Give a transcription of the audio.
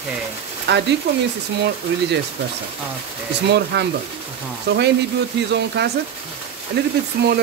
Adiko means is more religious person. It's more humble. So when he built his own castle, a little bit smaller.